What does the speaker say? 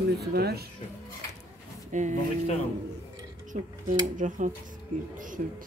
Var. Çok da rahat bir tişört.